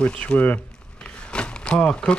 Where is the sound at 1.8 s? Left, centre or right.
Centre.